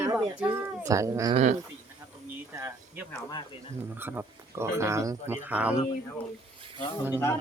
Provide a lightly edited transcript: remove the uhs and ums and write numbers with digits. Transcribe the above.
ใส่นะฮะ นะครับตรงนี้จะเงียบเหงามากเลยนะ ครับก็ค้างมะขาม สวัสดีครับ